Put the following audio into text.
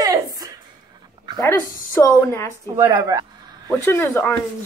That is so nasty. Whatever. Which one is orange?